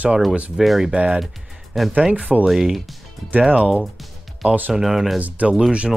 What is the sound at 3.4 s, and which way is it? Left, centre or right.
Speech, right.